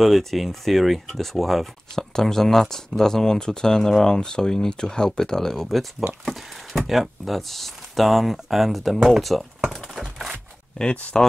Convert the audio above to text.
In theory this will have. Sometimes a nut doesn't want to turn around, so you need to help it a little bit, but yeah, that's done. And the motor, it starts.